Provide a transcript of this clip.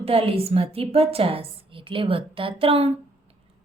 47માંથી 50 એટલે વત્તા 3.